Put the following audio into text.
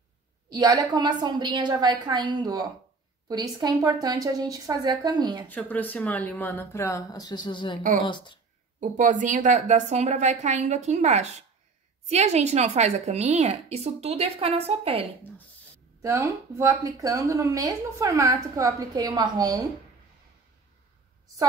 E olha como a sombrinha já vai caindo, ó. Por isso que é importante a gente fazer a caminha. Deixa eu aproximar ali, mana, pra as pessoas verem. Ó, mostra. O pozinho da sombra vai caindo aqui embaixo. Se a gente não faz a caminha, isso tudo ia ficar na sua pele. Nossa. Então, vou aplicando no mesmo formato que eu apliquei o marrom. Só